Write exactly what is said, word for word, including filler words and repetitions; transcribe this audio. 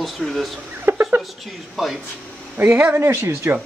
Through this Swiss cheese pipe. Are you having issues, Joe?